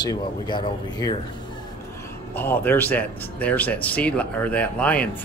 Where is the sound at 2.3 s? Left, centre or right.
Centre.